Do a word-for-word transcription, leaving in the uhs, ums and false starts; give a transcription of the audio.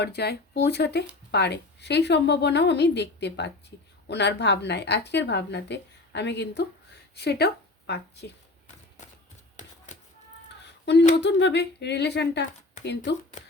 পর্যায়ে পৌঁছাতে পারে, সেই সম্ভাবনাও আমি দেখতে পাচ্ছি ওনার ভাবনায়। আজকের ভাবনাতে আমি কিন্তু সেটাও পাচ্ছি। উনি নতুনভাবে রিলেশনটা কিন্তু।